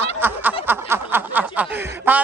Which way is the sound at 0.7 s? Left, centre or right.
Centre.